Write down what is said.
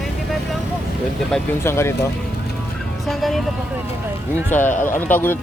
25 lang po. 25 yung isang ganito. Isang ganito po, 25. Yung sa, anong tawag ulit?